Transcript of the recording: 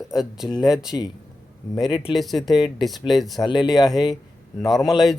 जिल्ह्याची merit list इथे display झालेली आहे. नॉर्मलाइज.